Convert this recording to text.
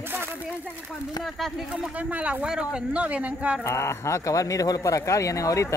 Fíjense que cuando uno está así como que es mal agüero, que no viene en carro. Ajá, cabal, mire, solo para acá vienen ahorita.